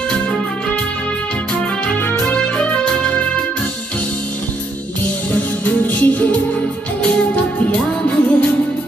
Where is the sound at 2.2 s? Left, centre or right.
Centre.